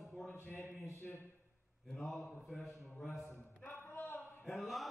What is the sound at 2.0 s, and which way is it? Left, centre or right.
A man's voice, centre.